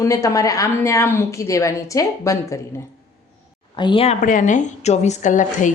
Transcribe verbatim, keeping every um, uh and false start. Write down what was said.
ને તમારે આમને આમ મૂકી દેવાની છે બંધ કરીને. અહીંયા આપણે આને ચોવીસ કલાક થઈ.